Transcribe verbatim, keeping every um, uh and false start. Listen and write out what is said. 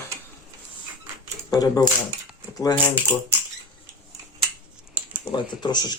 Перебиваємо. От легенько. Давайте трошечки.